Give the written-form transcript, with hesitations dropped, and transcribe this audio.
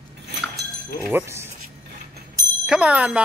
Whoops. Come on, Mom.